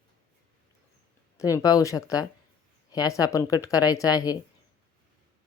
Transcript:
तुम्ही पाहू शकता, हे असं आपण कट करायचं आहे.